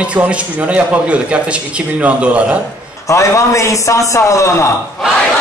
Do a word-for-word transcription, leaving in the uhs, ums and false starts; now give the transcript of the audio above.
iki on üç milyona yapabiliyorduk. Yaklaşık iki milyon dolara. Hayvan ve insan sağlığına.